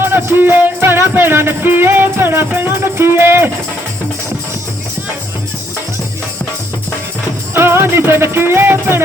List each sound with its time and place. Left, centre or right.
0.0 s music: right
7.5 s music: right